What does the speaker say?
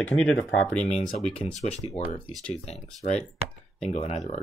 The commutative property means that we can switch the order of these two things, right? They can go in either order.